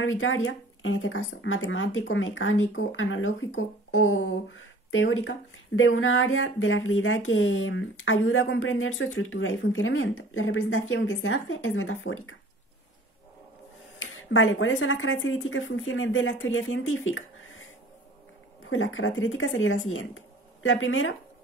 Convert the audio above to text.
Arbitraria, en este caso matemático, mecánico, analógico o teórica, de una área de la realidad que ayuda a comprender su estructura y funcionamiento. La representación que se hace es metafórica. Vale, ¿cuáles son las características y funciones de las teorías científicas? Pues las características serían las siguientes. La primera